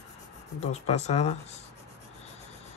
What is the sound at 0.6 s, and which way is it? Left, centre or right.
Speech, centre.